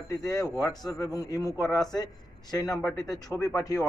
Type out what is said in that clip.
WhatsApp এবং imo করা আছে, সেই নাম্বারটিতে ছবি পাঠিয়ে।